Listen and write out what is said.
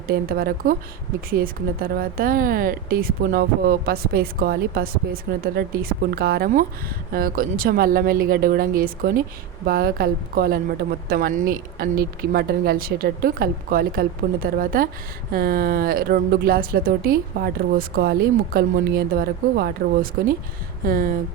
పట్టేంత వరకు మిక్సీ చేసుకున్న తర్వాత tea spoon of పసుపు వేసుకోవాలి. పసుపు వేసుకున్న తర్వాత టీ స్పూన్ కారము, కొంచెం అల్లం ఎల్లిగడ్డ కూడా వేసుకొని బాగా కలుపుకోవాలన్నమాట. మొత్తం అన్నిటికీ మటన్ కలిసేటట్టు కలుపుకోవాలి. కలుపుకున్న తర్వాత 2 గ్లాసులతోటి వాటర్ పోసుకోవాలి. ముక్కలు మునిగేంత వరకు వాటర్ పోసుకొని.